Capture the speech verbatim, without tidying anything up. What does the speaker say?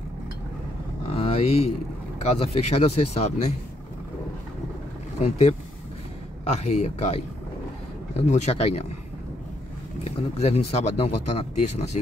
Aí, casa fechada, você sabe, né? Com o tempo, arreia, cai. Eu não vou deixar cair não. Porque quando eu quiser vir no sabadão, voltar na terça, na segunda.